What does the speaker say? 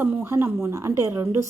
సమూహ నమూనా అంటే రెండు.